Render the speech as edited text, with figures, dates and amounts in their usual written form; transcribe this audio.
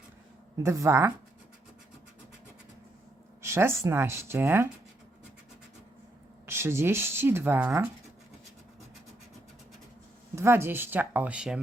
2, 16, 32, 28.